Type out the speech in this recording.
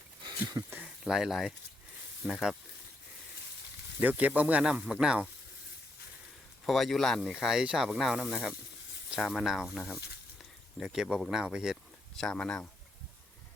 หลายๆนะครับ เดี๋ยวเก็บเอาเมื่อนำบักนาว เพราะว่าอยู่ร้านนี่ขายชาบักนาวน้ำนะครับ ชามะนาวนะครับ เดี๋ยวเก็บเอาบักนาวไปเฮ็ดชามะนาว